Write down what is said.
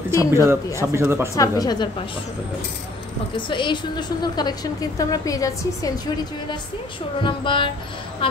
26,500 টাকা। 26,500। টাকা। ওকে, সো এই সুন্দর সুন্দর কালেকশন কিন্তু আমরা পেয়ে যাচ্ছি সেঞ্চুরি জুয়েলার্সে, 16 নাম্বার।